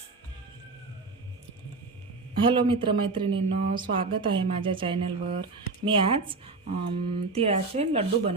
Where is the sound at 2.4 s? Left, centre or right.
Centre.